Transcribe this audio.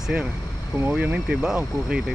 Ser, como obviamente va a ocurrir.